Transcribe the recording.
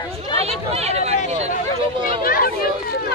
Şurada yıkma yeri var.